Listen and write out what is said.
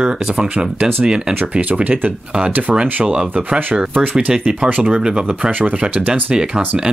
Is a function of density and entropy. So if we take the differential of the pressure, first we take the partial derivative of the pressure with respect to density at constant